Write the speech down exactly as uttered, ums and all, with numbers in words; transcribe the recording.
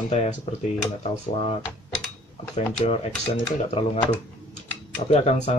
Ya, seperti Metal Slug, Adventure, Action itu nggak terlalu ngaruh. Tapi akan sangat.